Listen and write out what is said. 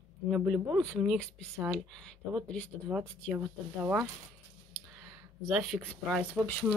У меня были бонусы, мне их списали. И вот 320 я вот отдала за фикс прайс. В общем, у